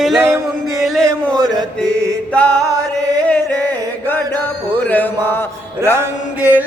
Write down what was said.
મૂંગીલી મૂર્તિ તારે રે ગઢપુરમાં રંગીલી.